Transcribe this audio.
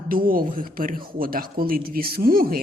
Довгих переходах, коли дві смуги.